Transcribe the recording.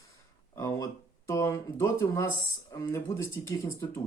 От, то доти у нас не буде стійких інститутів.